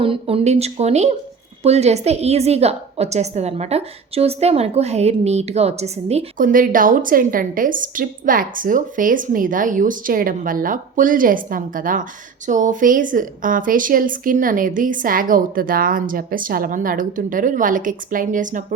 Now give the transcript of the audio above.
ఉండించుకొని pull చేస్తే ఈజీగా వచ్చేస్తుంది అనమాట. చూస్తే మనకు హెయిర్ నీట్గా వచ్చేసింది. కొందరి డౌట్స్ ఏంటంటే strip wax face మీద యూస్ చేయడం వల్ల పుల్ చేస్తాం కదా, so facial skin అనేది సాగ్ అవుతుందా అని చెప్పేసి చాలామంది అడుగుతుంటారు. వాళ్ళకి ఎక్స్ప్లెయిన్ చేసినప్పుడు.